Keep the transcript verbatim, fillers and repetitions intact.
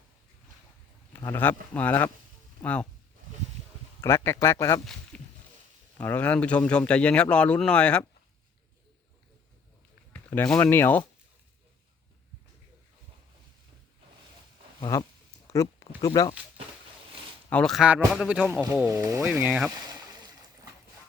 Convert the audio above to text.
เอาละครับมาแล้วครับเอา แกลกแกลกแกลกแล้วครับ เอาละครับท่านผู้ชมชมใจเย็นครับรอลุ้นหน่อยครับ แสดงว่ามันเหนียว เอาครับกรึบกรึบแล้ว เอาละขาดมาครับท่านผู้ชมโอ้โหเป็นไงครับ